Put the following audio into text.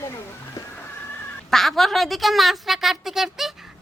তারপর ওইদিকে মাছটা কাটতে কাটতে।